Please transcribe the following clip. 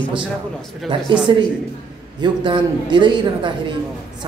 छ। र यसरी योगदान दिँदै रहँदाखेरि।